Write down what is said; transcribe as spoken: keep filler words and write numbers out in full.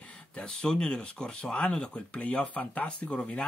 Dal sogno dello scorso anno, da quel playoff fantastico rovinato.